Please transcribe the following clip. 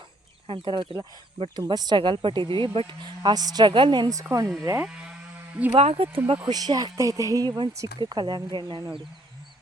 ಅಂತೆಲ್ಲ ಗೊತ್ತಿಲ್ಲ. ಬಟ್ ತುಂಬ ಸ್ಟ್ರಗಲ್ ಪಟ್ಟಿದ್ವಿ. ಬಟ್ ಆ ಸ್ಟ್ರಗಲ್ ನೆನೆಸ್ಕೊಂಡ್ರೆ ಇವಾಗ ತುಂಬ ಖುಷಿ ಆಗ್ತೈತೆ ಈ ಒಂದು ಚಿಕ್ಕ ಕಲ್ಲಂಗಡಿ ಹಣ್ಣನ್ನ ನೋಡಿ.